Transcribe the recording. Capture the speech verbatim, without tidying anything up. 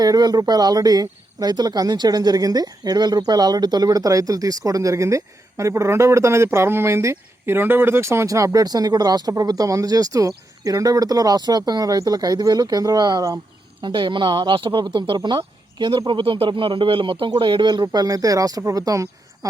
ఏడు వేల రూపాయలు ఆల్రెడీ రైతులకు అందించడం జరిగింది. ఏడు వేల రూపాయలు ఆల్రెడీ తొలి విడత రైతులు తీసుకోవడం జరిగింది. మరి ఇప్పుడు రెండో విడత అనేది ప్రారంభమైంది. ఈ రెండో విడతకు సంబంధించిన అప్డేట్స్ అన్ని కూడా రాష్ట్ర ప్రభుత్వం అందజేస్తూ, ఈ రెండో విడతలో రాష్ట్ర వ్యాప్తంగా రైతులకు ఐదు వేలు కేంద్ర అంటే మన రాష్ట్ర ప్రభుత్వం తరపున, కేంద్ర ప్రభుత్వం తరపున రెండు వేలు, మొత్తం కూడా ఏడు వేల రూపాయలనైతే రాష్ట్ర ప్రభుత్వం.